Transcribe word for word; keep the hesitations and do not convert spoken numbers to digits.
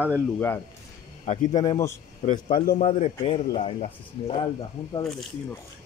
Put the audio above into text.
Del lugar. Aquí tenemos Respaldo Madre Perla en Las Esmeraldas, Junta de Vecinos.